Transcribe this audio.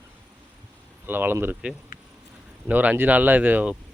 நல்லா வளர்ந்துருக்கு. இன்னும் ஒரு 5 நாளில் இது.